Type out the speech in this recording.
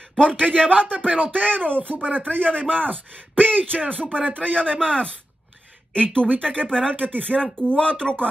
Porque llevaste pelotero, superestrella de más, pitcher, superestrella de más. Y tuviste que esperar que te hicieran 4